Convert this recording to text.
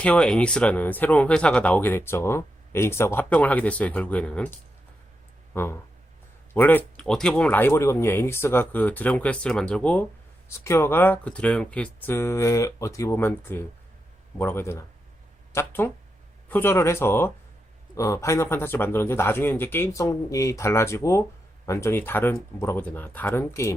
스퀘어 에닉스라는 새로운 회사가 나오게 됐죠. 에닉스하고 합병을 하게 됐어요, 결국에는. 원래 어떻게 보면 라이벌이거든요. 에닉스가 그 드래곤 퀘스트를 만들고 스퀘어가 그 드래곤 퀘스트에 어떻게 보면 그 뭐라고 해야 되나, 짝퉁? 표절을 해서 파이널 판타지를 만들었는데 나중에 이제 게임성이 달라지고 완전히 다른, 뭐라고 해야 되나, 다른 게임.